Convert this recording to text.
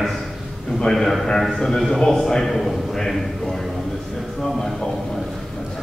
Who blame their parents. So there's a whole cycle of blame going on. It's not my fault, my